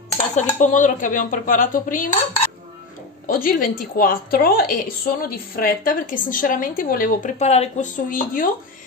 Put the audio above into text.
Salsa di pomodoro che abbiamo preparato prima. Oggi è il 24 e sono di fretta perché sinceramente volevo preparare questo video.